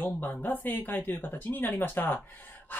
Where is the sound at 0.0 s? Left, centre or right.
Left.